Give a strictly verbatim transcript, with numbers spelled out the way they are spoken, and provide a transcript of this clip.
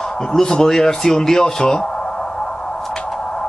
Incluso podría haber sido un diez ocho.